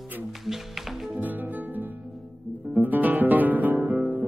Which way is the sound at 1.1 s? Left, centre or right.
Right.